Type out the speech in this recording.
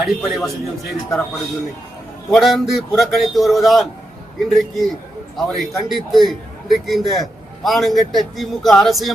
அடிப்படை வசதியும் செய்து தரப்படுவதில்லை. தொடர்ந்து புறக்கணித்து வருவதால் இன்றைக்கு அவரை கண்டித்து இன்றைக்கு இந்த மானங்கெட்ட திமுக அரசையும்.